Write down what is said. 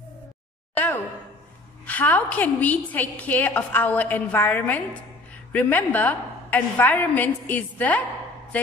So, how can we take care of our environment? Remember, environment is the